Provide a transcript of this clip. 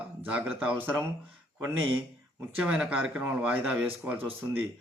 జాగ్రత్త అవసరం. కొన్ని ముఖ్యమైన కార్యక్రమాలు వాయిదా వేసుకోవాల్సి వస్తుంది.